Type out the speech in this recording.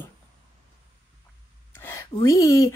Oui.